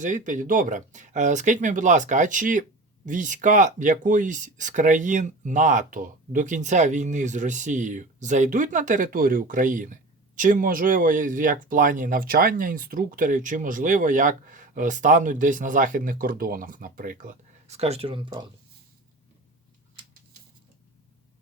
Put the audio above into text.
За відповіді. Добре. Скажіть мені, будь ласка, а чи війська якоїсь з країн НАТО до кінця війни з Росією зайдуть на територію України? Чи, можливо, як в плані навчання інструкторів, чи, можливо, як стануть десь на західних кордонах, наприклад? Скажіть руну правду.